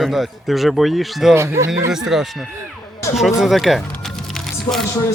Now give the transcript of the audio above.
Ти вже боїшся? Да, і мені вже страшно. Що це таке?